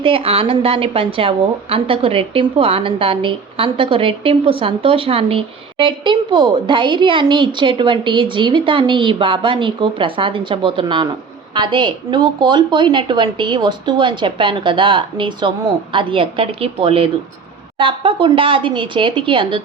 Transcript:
ఆనందాన్ని పంచావో అంతకు రెట్టింపు ఆనందాన్ని, అంతకు రెట్టింపు సంతోషాన్ని, రెట్టింపు ధైర్యాన్ని ఇచ్చేటువంటి జీవితాన్ని ఈ బాబా నీకు ప్రసాదించబోతున్నాను. అదే నువ్వు కోల్పోయినటువంటి వస్తువు అని చెప్పాను కదా, నీ సొమ్ము, అది ఎక్కడికి పోలేదు. తప్పకుండా అది నీ చేతికి అందుతుంది.